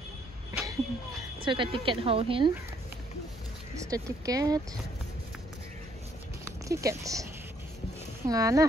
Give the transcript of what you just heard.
Chu ka ticket ho hin. It's the ticket. Ticket. Nga na.